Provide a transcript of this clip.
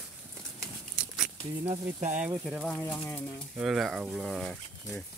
Dina 60.000 direwang yang ngene. Ya Allah. Nggih.